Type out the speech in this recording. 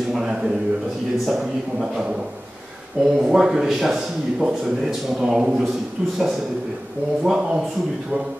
À l'intérieur, parce qu'ils viennent s'appuyer contre la paroi. On voit que les châssis et portes-fenêtres sont en rouge aussi. Tout ça, c'est des pertes. On voit en dessous du toit.